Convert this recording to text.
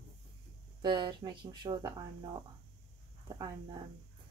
Bird, making sure that I'm